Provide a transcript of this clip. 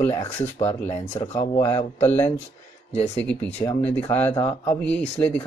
Axis पर lens रखा हुआ है, अवतल लेंस, जैसे कि पीछे हमने दिखाया था। अब ये इसलिए दिखा।